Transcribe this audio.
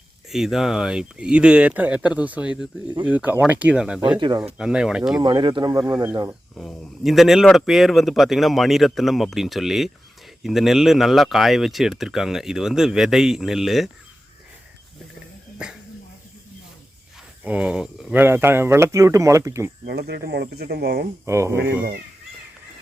இதான் இது எத்தனை ദിവസം இது? இது உணக்கிதானே? அது ഉണക്കിയതാണ്. നന്നായി ഉണക്കി. ഇത് മണിരത്നം പറഞ്ഞ നെല്ലാണ്. இந்த நெல்லோட பேர் வந்து பார்த்தீங்கன்னா மணிரத்னம் அப்படின்னு சொல்லி. இந்த நெல் நல்லா காய வச்சு எடுத்திருக்காங்க. இது வந்து விதை நெல். ஓ, வெள்ளத்தில் விட்டு முளைப்பிக்கும். വെള്ളത്തിലിട്ട് മുളപ്പിച്ചിട്ടും പോകും, ഓ. അങ്ങനെയും പോകും.